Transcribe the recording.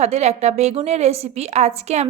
স্বাদের একটা বেগুনের রেসিপি আজকে আমি।